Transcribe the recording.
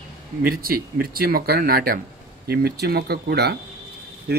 మిర్చి మొక్కను నాటాము. ఈ మిర్చి మొక్క కూడా ఇది.